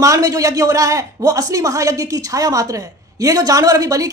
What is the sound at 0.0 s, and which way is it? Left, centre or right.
Speech, right.